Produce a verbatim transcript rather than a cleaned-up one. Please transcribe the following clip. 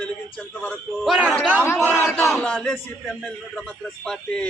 వెలిగించేంత వరకు పోరాడతాం, పోరాడతాం. CPML new democracy party.